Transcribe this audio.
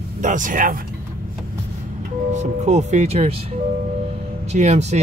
Does have some cool features. GMC.